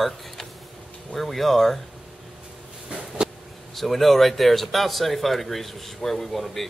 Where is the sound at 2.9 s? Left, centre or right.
Right.